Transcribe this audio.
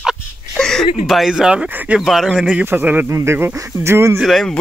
भाई साहब ये 12 महीने की फसल है, तुम देखो जून जुलाई में।